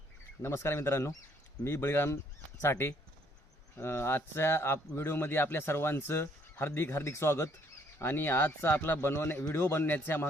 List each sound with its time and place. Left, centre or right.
0.4 s speech: left